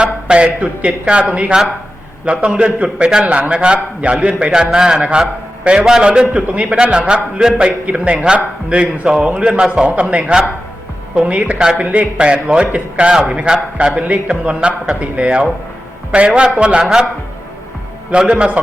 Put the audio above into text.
8.79 ตรงนี้ครับ เราต้องเลื่อนจุดไปด้านหลังนะครับ อย่าเลื่อนไปด้านหน้านะครับ แปลว่าเราเลื่อนจุดตรงนี้ไปด้านหลังครับ เลื่อนไปกี่ตำแหน่งครับ 1 2 เลื่อนมา 2ตำแหน่งครับ ตรงนี้จะกลายเป็นเลข 879 เห็นไหมครับ กลายเป็นเลขจำนวนนับปกติแล้ว แปลว่าตัวหลังครับ เราเลื่อนมา